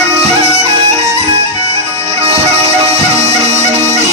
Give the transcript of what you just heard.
(no speech)